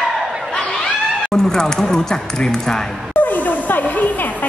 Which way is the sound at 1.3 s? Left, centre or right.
Centre.